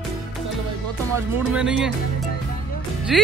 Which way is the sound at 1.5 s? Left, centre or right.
Centre.